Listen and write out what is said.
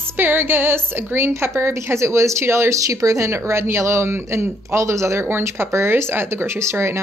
Asparagus, a green pepper because it was $2 cheaper than red and yellow and all those other orange peppers at the grocery store right now.